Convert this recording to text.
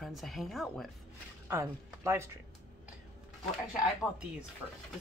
Friends to hang out with on live stream. Well, actually, I bought these first.